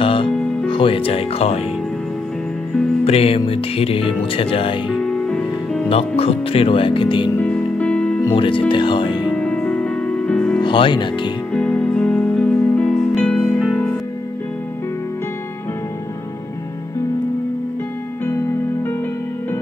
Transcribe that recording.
হয়ে যায় ক্ষয়, প্রেম ধীরে মুছে যায়, নক্ষত্রেরও একদিন মরে যেতে হয়। হয় নাকি?